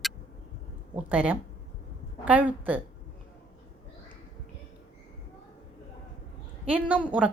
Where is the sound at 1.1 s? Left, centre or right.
Centre.